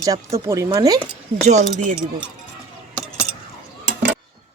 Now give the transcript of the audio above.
পর্যাপ্ত পরিমাণে জল দিয়ে দিব।